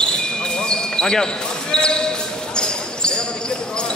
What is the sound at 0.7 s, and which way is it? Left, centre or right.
Basketball bounce, left.